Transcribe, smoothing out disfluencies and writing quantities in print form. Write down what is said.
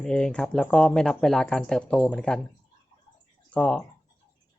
เองครับ แล้วก็ไม่นับเวลาการเติบโตเหมือนกัน ก็